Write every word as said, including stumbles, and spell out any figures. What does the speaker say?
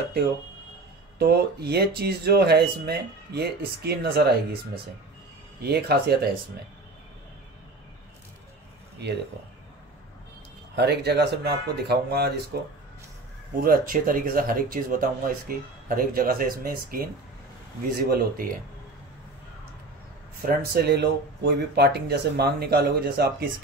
सकते हो। तो ये चीज़ जो है इसमें, ये स्किन नज़र आएगी इसमें से, ये खासियत है इसमें। ये देखो, हर एक जगह से मैं आपको दिखाऊंगा आज इसको पूरा अच्छे तरीके से, हर एक चीज़ बताऊंगा इसकी, हर एक जगह से इसमें स्किन विजिबल होती है। फ्रंट से ले लो, कोई भी पार्टिंग जैसे मांग निकालोगे, जैसे आपकी।